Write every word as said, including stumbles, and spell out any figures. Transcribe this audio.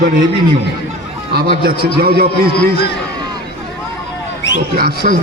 Heavy নিয়ম। আবার যাচ্ছে, যাও যাও, প্লিজ প্লিজ। ওকে আশ্বাস।